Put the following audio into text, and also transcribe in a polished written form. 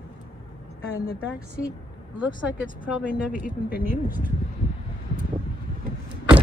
And the back seat looks like it's probably never even been used.